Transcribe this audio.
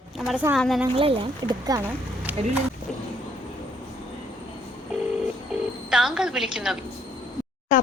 നമ്മുടെ സാധനങ്ങളെല്ലാം എടുക്കാണ്. താങ്കൾ വിളിക്കുന്ന.